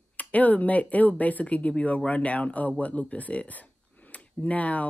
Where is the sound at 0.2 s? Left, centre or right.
Left.